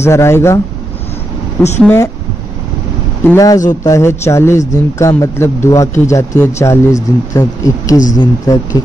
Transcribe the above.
नज़र आएगा। उसमें इलाज होता है 40 दिन का, मतलब दुआ की जाती है 40 दिन तक, 21 दिन तक।